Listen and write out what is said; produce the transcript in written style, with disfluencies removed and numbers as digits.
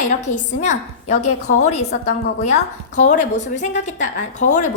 이렇게 있으면 여기에 거울이 있었던 거고요. 거울의 모습을 생각했다, 아니, 거울의